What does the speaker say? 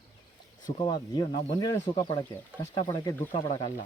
ಸುಖವಾದ ಜೀವನ. ನಾವು ಬಂದಿರೋದೇ ಸುಖ ಪಡೋಕ್ಕೆ, ಕಷ್ಟ ಪಡೋಕ್ಕೆ, ದುಃಖ ಪಡೋಕ್ಕಲ್ಲ.